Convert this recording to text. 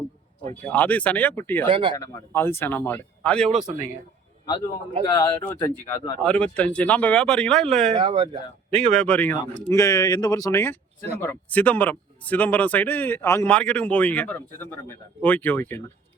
Okay. அது சனையா குட்டியா? சென மாடு. அது சென மாடு. அது எவ்வளோ சொன்னீங்க? அது உங்களுக்கு 65ங்க. அதுவும் 65. நம்ம வியாபாரிங்களா இல்லை? நீங்க வியாபாரிங்களா? இங்க எந்த ஊர் சொன்னீங்க? சிதம்பரம். சிதம்பரம். சிதம்பரம் சைடு அங்கே மார்க்கெட்டுக்கும் போவீங்க? சிதம்பரம், சிதம்பரம் தான். ஓகே, ஓகேண்ணா.